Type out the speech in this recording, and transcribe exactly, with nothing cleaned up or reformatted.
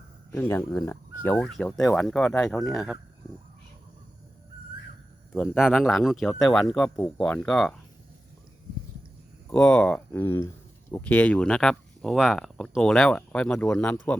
เรื่องอย่างอื่นอ่ะเขียวเขียวไต้หวันก็ได้เท่านี้ครับ ส่วนด้านหลังๆเขียวไต้หวันก็ปลูกก่อนก็ ก็อืมโอเคอยู่นะครับ เพราะว่าเขาโตแล้วค่อยมาโดนน้ำท่วม